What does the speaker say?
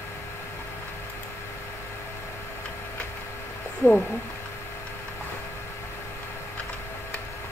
Fogo.